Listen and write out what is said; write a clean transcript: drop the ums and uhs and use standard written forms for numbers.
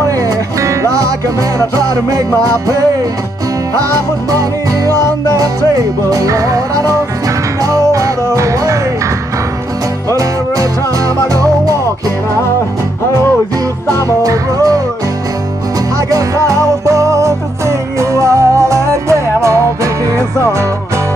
Like a man, I try to make my pay. I put money on the table, Lord, I don't see no other way. But every time I go walking out, I always use some old road. I guess I was born to sing you all that damn old picking song.